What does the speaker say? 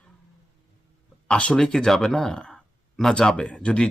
আসলে কি যাবে না? না যাবে। যদি